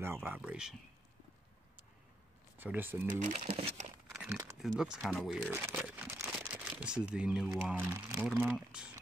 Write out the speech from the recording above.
Without vibration. So this is a new, and it looks kind of weird, but this is the new motor mount.